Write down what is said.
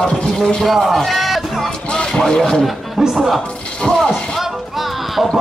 Petit Недра. Поехали. Быстро. Пас.